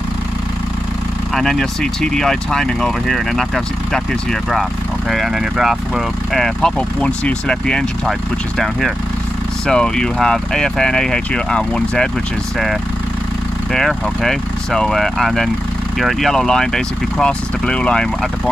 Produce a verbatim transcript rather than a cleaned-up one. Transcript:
And then you'll see T D I timing over here, and then that gives, that gives you your graph, okay? And then your graph will uh, pop up once you select the engine type, which is down here. So you have A F N, A H U, and one Z, which is uh, there, okay? So, uh, and then your yellow line basically crosses the blue line at the point.